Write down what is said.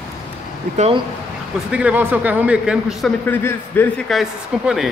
Então, você tem que levar o seu carro ao mecânico justamente para ele verificar esses componentes.